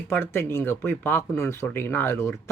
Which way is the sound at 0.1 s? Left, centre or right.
Left.